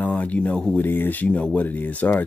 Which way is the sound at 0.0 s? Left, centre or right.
Left.